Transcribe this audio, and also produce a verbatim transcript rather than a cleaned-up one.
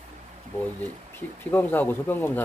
뭐 이제 피, 피검사하고 소변검사.